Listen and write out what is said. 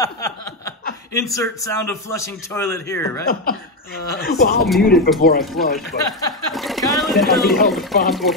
Insert sound of flushing toilet here, right? Well, I'll mute it before I flush, but then I'll be held responsible.